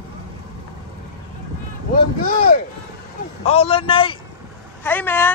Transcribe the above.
What's good? Oh, Lil Nate. Hey, man.